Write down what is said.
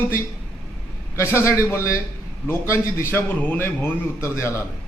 नव्हती. कशासाठी बोलले? लोकांची दिशाभूल होऊ नये म्हणून मी उत्तर द्यायला आलो.